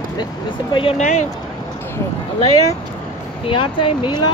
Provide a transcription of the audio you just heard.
Listen for your name. Alea, Keontae, Mila.